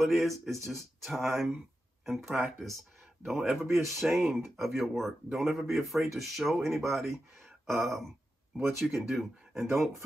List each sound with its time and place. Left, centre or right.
0.0 s speech: centre
9.7 s speech: right